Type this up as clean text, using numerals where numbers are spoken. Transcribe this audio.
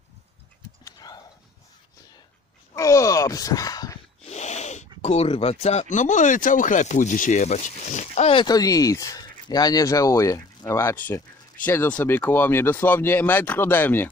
O, psa. Kurwa, no mówię, cały chleb pójdzie się jebać. Ale to nic. Ja nie żałuję. Zobaczcie. Siedzą sobie koło mnie, dosłownie metr ode mnie.